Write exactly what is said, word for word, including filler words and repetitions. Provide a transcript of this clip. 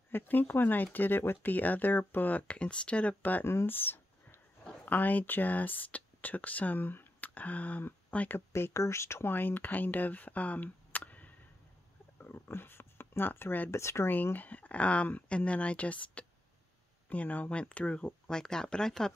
I think when I did it with the other book, instead of buttons, I just took some, um, like a baker's twine kind of, um, not thread, but string, um, and then I just, you know, went through like that. But I thought